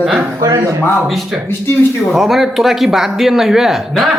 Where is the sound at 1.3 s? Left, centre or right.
Centre.